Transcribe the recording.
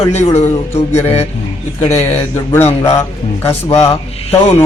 ಹಳ್ಳಿಗಳು, ತೂಬಗೆರೆ, ಈ ಕಡೆ ದೊಡ್ಡಬಳ್ಳಾಂಗ್ಲ, ಕಸ್ಬಾ, ಟೌನು.